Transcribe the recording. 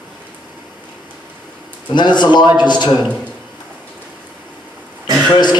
And then it's Elijah's turn. In 1